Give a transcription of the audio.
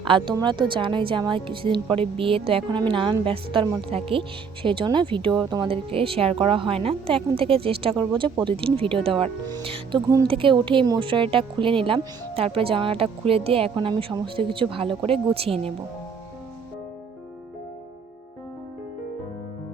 আর তোমরা তো জানোই যে আমার কিছুদিন পরে বিয়ে, তো এখন আমি নানান ব্যস্ততার মধ্যে থাকি, সেই জন্য ভিডিও তোমাদেরকে শেয়ার করা হয় না। তো এখন থেকে চেষ্টা করব যে প্রতিদিন ভিডিও দেওয়ার। তো ঘুম থেকে উঠেই মশারিটা খুলে নিলাম, তারপরে জানালাটা খুলে দিয়ে এখন আমি সমস্ত কিছু ভালো করে গুছিয়ে নেব।